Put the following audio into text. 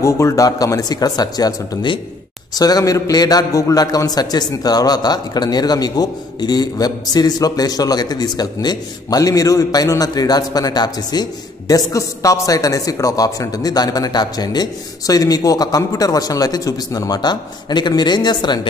google.com అనేసి ఇక్కడ search చేయాల్సి ఉంటుంది. సో ఇలాగ మీరు play.google.com అని సెర్చ్ చేసిన తర్వాత ఇక్కడ నేరుగా మీకు ఇది వెబ్ సిరీస్లో ప్లే స్టోర్లోకి అయితే తీసుకెళ్తుంది. మళ్ళీ మీరు పైన ఉన్న 3 డాట్స్ పైన ట్యాప్ చేసి desk top site అనేసి ఇక్కడ ఒక ఆప్షన్ ఉంటుంది, దానిపైన ట్యాప్ చేయండి. సో ఇది మీకు ఒక కంప్యూటర్ వర్షన్లో అయితే చూపిస్తుంది అనమాట. అండ్ ఇక్కడ మీరు ఏం చేస్తారంటే